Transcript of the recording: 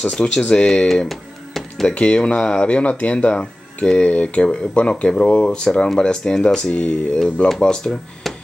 Estuches de aquí había una tienda que, bueno, quebró, cerraron varias tiendas y el Blockbuster.